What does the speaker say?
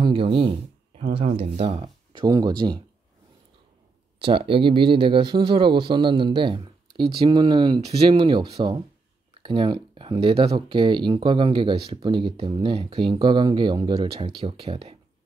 환경이 향상된다. 좋은 거지. 자, 여기 미리 내가 순서라고 써놨는데 이 지문은 주제문이 없어. 그냥 한 네다섯 개의 인과관계가 있을 뿐이기 때문에 그 인과관계 연결을 잘 기억해야 돼.